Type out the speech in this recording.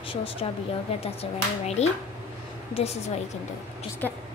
Actual strawberry yogurt that's already ready, this is what you can do. Just get